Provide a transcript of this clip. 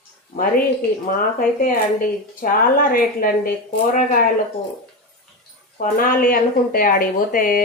మరి మాకైతే అండి చాలా రేట్లు అండి కూరగాయలకు. కొనాలి అనుకుంటే ఆడికి పోతే.